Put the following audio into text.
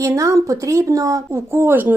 І нам потрібно у кожну